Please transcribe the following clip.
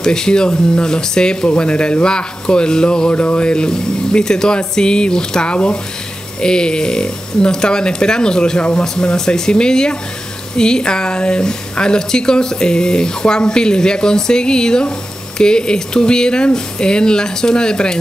Apellidos no lo sé, porque bueno, era el Vasco, el Loro, el, viste, todo así, Gustavo. No estaban esperando, nosotros llegamos más o menos a 6:30, y a los chicos Juanpi les había conseguido que estuvieran en la zona de prensa.